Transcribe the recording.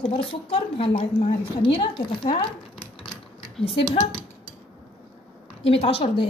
كبار سكر مع الخميره تتفاعل، نسيبها قيمة 10 دقايق.